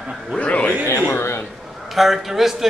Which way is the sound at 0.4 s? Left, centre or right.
Left.